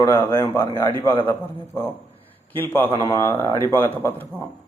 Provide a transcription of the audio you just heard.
அதையும் பாருங்கள், அடிப்பாகத்தை பாருங்கள். இப்போது கீழ்ப்பாகம் நம்ம அடிப்பாகத்தை பார்த்துருக்கோம்.